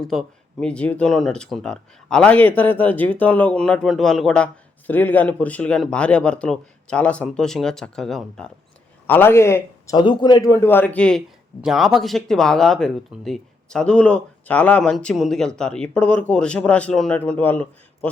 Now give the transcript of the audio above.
మీ జీవితంలో నడుచుకుంటారు. అలాగే ఇతర ఇతర జీవితంలో ఉన్నటువంటి వాళ్ళు కూడా స్త్రీలు కానీ పురుషులు కానీ భార్యాభర్తలు చాలా సంతోషంగా చక్కగా ఉంటారు. అలాగే చదువుకునేటువంటి వారికి జ్ఞాపక శక్తి బాగా పెరుగుతుంది. చదువులో చాలా మంచి ముందుకెళ్తారు. ఇప్పటి వరకు వృషభ రాశిలో ఉన్నటువంటి వాళ్ళు.